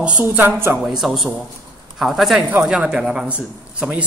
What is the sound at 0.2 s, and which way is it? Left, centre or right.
Speech, right.